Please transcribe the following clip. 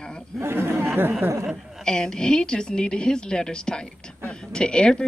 And he just needed his letters typed to every